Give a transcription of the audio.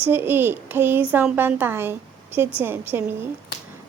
ချစ်၏ခရီးဆုံးပန်းတိုင်ဖြစ်ချင်ဖြစ်မည်။